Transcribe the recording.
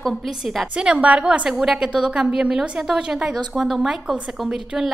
Complicidad. Sin embargo, asegura que todo cambió en 1982 cuando Michael se convirtió en la